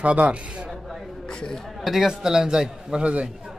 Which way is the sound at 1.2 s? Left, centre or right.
Left.